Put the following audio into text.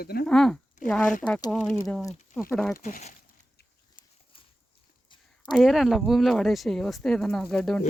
ఈ అరటాకు, ఇది ఉప్పడాకు ఆ ఏరు అందులో భూమిలో పడేసేయి, వస్తే ఏదన్నా గడ్డి ఉంటుంది.